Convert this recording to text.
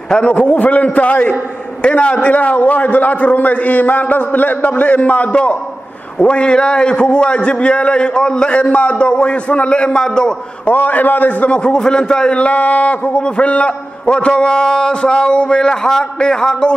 Ma kugu filan tahay inaad Ilaaha waahidul ahadka rumays, iimaan dhab la imaado, wixii Ilaahay kugu waajib yeelay ood la imaado, wixii sunna la imaado oo cibaadaysato, ma kugu filan tahay? Laa, kuguma filna. Watawaasaw bilxaqi, xaqa.